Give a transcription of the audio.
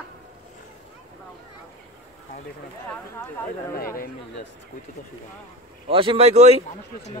অসীম ভাই কই?